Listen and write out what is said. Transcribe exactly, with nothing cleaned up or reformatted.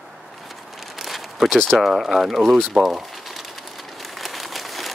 But just uh, a loose ball.